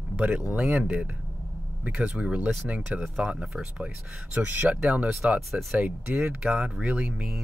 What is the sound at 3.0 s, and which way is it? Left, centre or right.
Speech, centre.